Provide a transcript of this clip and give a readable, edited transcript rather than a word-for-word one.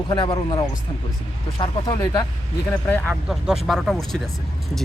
ওখানে আবার ওনারা অবস্থান করেছিলেন। তো সার কথা হলো এটা, যেখানে প্রায় 8, 10, 10, 12টা মসজিদ আছে।